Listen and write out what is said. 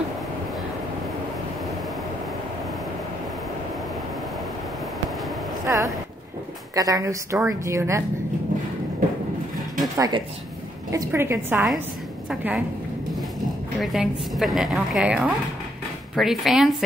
So, got our new storage unit. Looks like it's pretty good size. It's okay. Everything's fitting it okay. Oh, pretty fancy.